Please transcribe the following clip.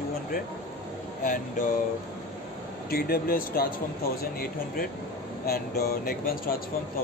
200 and TWS starts from 1800 and neckband starts from